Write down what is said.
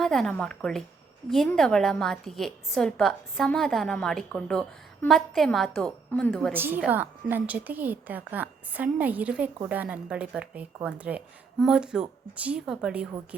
ಸಮಾಧಾನ ಮಾಡಿಕೊಳ್ಳಿ ಎಂದವಳ ಮಾತಿಗೆ ಸ್ವಲ್ಪ ಸಮಾಧಾನ ಮಾಡಿಕೊಂಡು ಮತ್ತೆ ಮಾತು ಮುಂದುವರೆಸಿದ. ಜೀವ ನನ್ನ ಜೊತೆಗೆ ಇದ್ದಾಗ ಸಣ್ಣ ಇರುವೆ ಕೂಡ ನನ್ನ ಬಳಿ ಬರಬೇಕು ಅಂದರೆ ಮೊದಲು ಜೀವ ಬಳಿ ಹೋಗಿ.